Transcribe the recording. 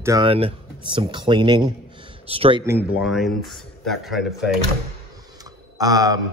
Done some cleaning, straightening blinds, that kind of thing.